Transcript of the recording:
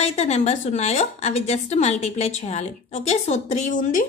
అయితే నెంబర్స్ ఉన్నాయో అవి జస్ట్ మల్టిప్లై చేయాలి. ఓకే, సో 3 ఉంది.